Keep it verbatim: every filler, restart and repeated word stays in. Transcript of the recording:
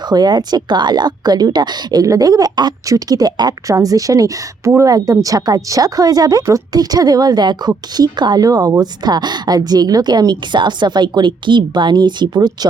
হয়ে আছে কালা কালুটা, এগুলো দেখবে এক চুটকিতে এক ট্রানজিশনে পুরো একদম ঝাঁকাঝাক হয়ে যাবে। প্রত্যেকটা দেওয়াল দেখো কি কালো অবস্থা, আর যেগুলোকে আমি সাফ সাফাই করে কি বানিয়েছি পুরো।